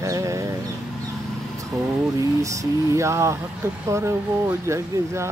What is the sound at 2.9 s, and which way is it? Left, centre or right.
Mantra, right.